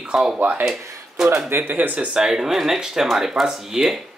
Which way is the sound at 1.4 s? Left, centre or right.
Right.